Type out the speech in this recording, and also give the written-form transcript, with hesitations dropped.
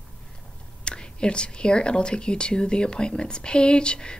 It's here, it'll take you to the appointments page.